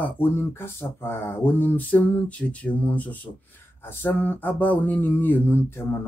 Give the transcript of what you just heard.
A onim kasa paa, onim nsɛm mu nkyerɛkyerɛmu nso so. Asɛm aba wo ne ne mmienu ntam no.